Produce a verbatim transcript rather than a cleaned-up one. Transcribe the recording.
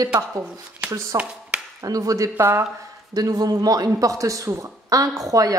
Départ pour vous, je le sens. Un nouveau départ, de nouveaux mouvements, une porte s'ouvre. Incroyable.